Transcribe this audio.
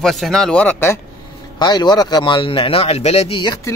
بس هنا الورقة، هاي الورقة مال النعناع البلدي يختلف.